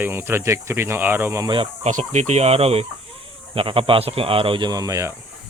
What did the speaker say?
Yung trajectory ng araw mamaya. Pasok dito yung araw eh. Nakakapasok yung araw dyan mamaya.